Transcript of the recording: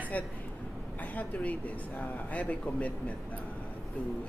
Said, I have to read this. I have a commitment to